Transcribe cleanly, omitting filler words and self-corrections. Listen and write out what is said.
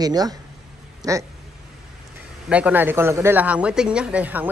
Nữa. Đấy. Đây con này thì còn là đây là hàng mới tinh nhá, đây hàng.